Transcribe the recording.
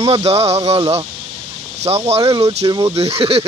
დააღალა საყვარელო ჩემო.